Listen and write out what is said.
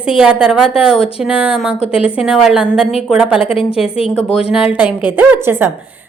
ఆ తర్వాత వచ్చిన మాకు తెలిసిన వాళ్ళందరినీ కూడా పలకరించేసి ఇంకా భోజనాల టైంకి అయితే వచ్చేసాం.